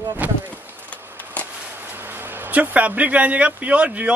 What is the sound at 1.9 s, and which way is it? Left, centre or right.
A man's voice, right.